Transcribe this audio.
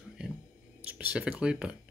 specifically, but.